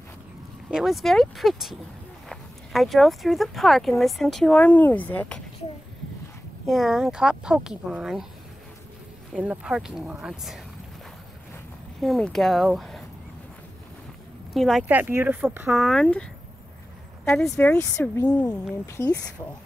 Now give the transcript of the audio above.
It was very pretty. I drove through the park and listened to our music. Yeah, and caught Pokemon in the parking lots. Here we go. You like that beautiful pond? That is very serene and peaceful.